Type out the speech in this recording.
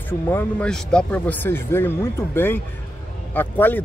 Filmando, mas dá para vocês verem muito bem a qualidade.